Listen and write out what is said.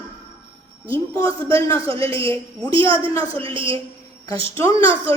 Impossible நான் சொல்லலையே, முடியாதுன்னு நான் சொல்லலையே, கஷ்டம்னு நான்.